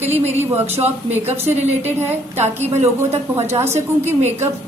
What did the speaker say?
मेरी workshop makeup से related है ताकि मैं लोगों तक पहुंचा सकूं कि मेकअप।